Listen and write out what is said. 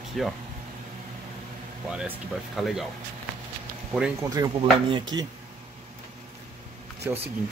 Aqui, ó. Parece que vai ficar legal. Porém, encontrei um probleminha aqui, que é o seguinte.